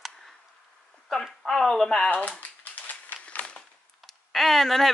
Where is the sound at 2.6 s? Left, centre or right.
Left.